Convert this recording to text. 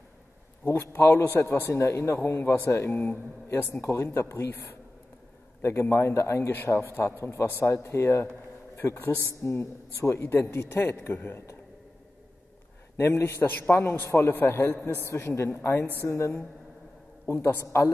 Ruft Paulus etwas in Erinnerung, was er im ersten Korintherbrief der Gemeinde eingeschärft hat und was seither für Christen zur Identität gehört. Nämlich das spannungsvolle Verhältnis zwischen den Einzelnen und das